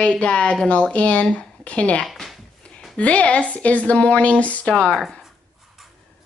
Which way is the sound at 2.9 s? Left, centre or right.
Left.